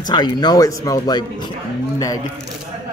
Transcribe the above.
That's how you know it smelled like neg.